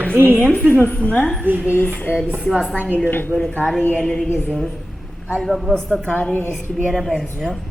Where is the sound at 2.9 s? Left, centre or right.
Left.